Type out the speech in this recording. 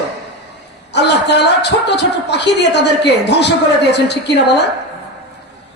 আল্লাহ তাআলা ছোট্ট ছোট্ট পাখি দিয়ে তাদেরকে ধ্বংস করে দিয়েছেন, ঠিক কিনা বলেন?